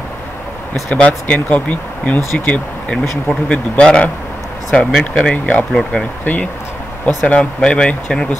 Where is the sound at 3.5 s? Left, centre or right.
Centre.